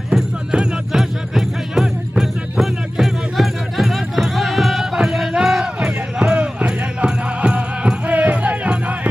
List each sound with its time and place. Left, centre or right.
0.1 s music: centre